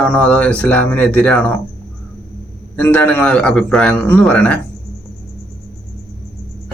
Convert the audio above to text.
അതോ ഇസ്ലാമിനെതിരാണോ? എന്താണ് നിങ്ങളെ അഭിപ്രായം ഒന്ന് പറയണേ.